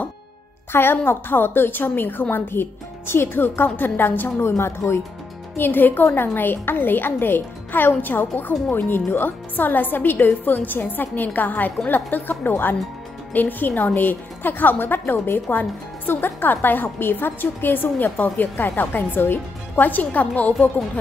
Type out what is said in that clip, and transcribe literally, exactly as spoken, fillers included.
Thái Âm Ngọc Thỏ tự cho mình không ăn thịt, chỉ thử cọng thần đằng trong nồi mà thôi. Nhìn thấy cô nàng này ăn lấy ăn để, hai ông cháu cũng không ngồi nhìn nữa, sợ là sẽ bị đối phương chén sạch nên cả hai cũng lập tức gắp đồ ăn. Đến khi no nê, Thạch Hạo mới bắt đầu bế quan, dùng tất cả tài học bí pháp trước kia dung nhập vào việc cải tạo cảnh giới. Quá trình cảm ngộ vô cùng thuận.